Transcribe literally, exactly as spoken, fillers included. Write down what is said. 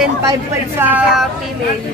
five five sa female.